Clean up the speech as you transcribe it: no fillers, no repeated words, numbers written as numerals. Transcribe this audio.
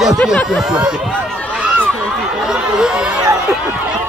Yes.